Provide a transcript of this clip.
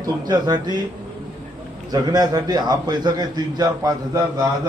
तुमच्यासाठी जगण्यासाठी हा पैसा काही 3, 4, 5 हजार, 10 हजार.